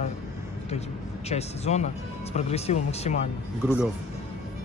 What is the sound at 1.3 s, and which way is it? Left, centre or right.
Speech, left.